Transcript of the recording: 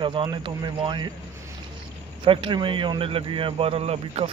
अजानें तो हमें वहाँ ही फैक्ट्री में ही होने लगी हैं। बहरहाल अभी काफ़ी।